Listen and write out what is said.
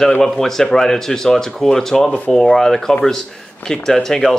Only 1 point separating the two sides a quarter time before the Cobras kicked 10 goals.